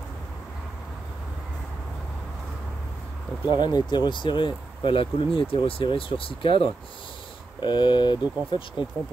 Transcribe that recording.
Donc la reine a été resserrée, enfin la colonie a été resserrée sur 6 cadres. Donc en fait je comprends.